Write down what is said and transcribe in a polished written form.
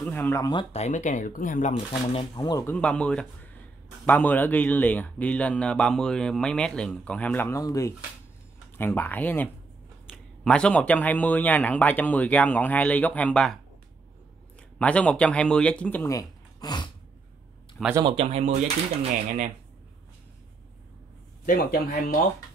Cứng 25 hết, tại mấy cây này được cứng 25 được không anh em, không có độ cứng 30 đâu. 30 là ghi lên liền, ghi lên 30 mấy mét liền, còn 25 nó không ghi. Hàng bãi anh em. Mã số 120 nha, nặng 310g, ngọn 2 ly, gốc 23. Mã số 120 giá 900 ngàn. Mã số 120 giá 900 ngàn anh em. Đến 121.